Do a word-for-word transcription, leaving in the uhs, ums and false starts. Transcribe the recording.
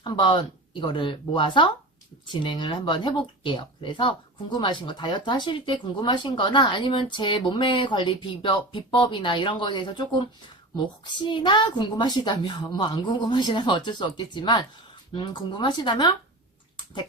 한번 이거를 모아서 진행을 한번 해볼게요. 그래서 궁금하신 거, 다이어트 하실 때 궁금하신 거나 아니면 제 몸매 관리 비법, 비법이나 이런 거에 대해서 조금 뭐 혹시나 궁금하시다면, 뭐 안 궁금하시다면 어쩔 수 없겠지만, 음, 궁금하시다면.